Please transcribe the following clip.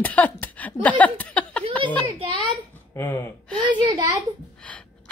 Dad. Who is your dad? Who is your dad?